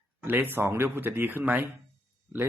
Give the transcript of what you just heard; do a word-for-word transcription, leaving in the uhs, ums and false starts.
เลขสองลิเวอร์พูลจะดีขึ้นไหม เล